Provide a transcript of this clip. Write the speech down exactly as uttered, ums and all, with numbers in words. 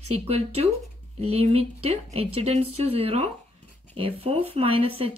Equal to limit h tends to zero f of minus h.